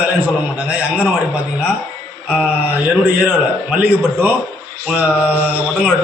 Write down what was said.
வேலைன்னு சொல்ல மாட்டாங்க. அங்கன்வாடி பார்த்தீங்கன்னா என்னுடைய ஏரியாவில் மல்லிகைப்பட்டும் ஒட்டங்காடு.